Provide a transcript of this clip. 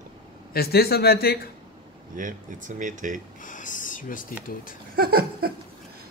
Is this a mythic? Yep, it's a mythic. Seriously, dude.